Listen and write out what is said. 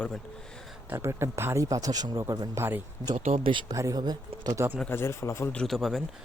করবেন। তারপর একটা ভারী পাথর সংগ্রহ করবেন। ভারী, যত বেশি ভারী হবে তত আপনার কাজের ফলাফল দ্রুত পাবেন।